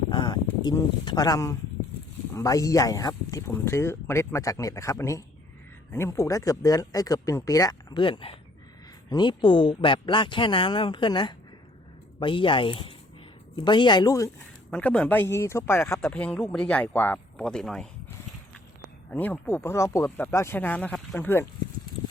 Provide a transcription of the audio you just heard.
อินทผลัม ใบใหญ่นะครับ ที่ผมซื้อเมล็ดมาจากเน็ตนะครับ อันนี้ ผมปลูกได้เกือบเดือนเอ้ยเกือบ1 ปีแล้วเพื่อน อันนี้ปลูกแบบรากแช่น้ำนะเพื่อนนะ ใบใหญ่ ใบใหญ่ลูกมันก็เหมือนใบฮีทั่วไปแหละครับ แต่เพียงลูกมันจะใหญ่กว่าปกติหน่อย อันนี้ผมปลูกทดลองปลูกแบบรากแช่น้ำนะครับเพื่อนๆ